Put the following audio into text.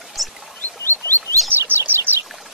(no speech)